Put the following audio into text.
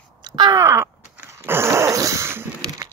Ah!